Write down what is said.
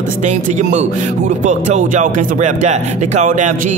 The steam to your mood. Who the fuck told y'all gangsta rap die? They call damn G.